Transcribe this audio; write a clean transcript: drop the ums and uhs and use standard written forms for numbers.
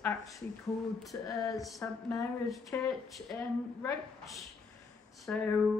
Actually called St Mary's Church in Roch. So.